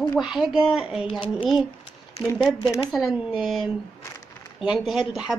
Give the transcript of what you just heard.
هو حاجة يعني إيه من باب مثلا يعني تهاد وتحاب.